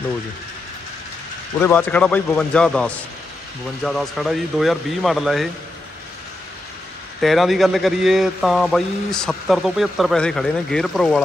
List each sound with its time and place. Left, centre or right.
1.6 s a man's voice: centre
7.2 s a man's voice: centre